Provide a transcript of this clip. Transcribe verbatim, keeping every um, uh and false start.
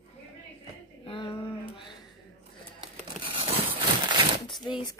Um, it's these.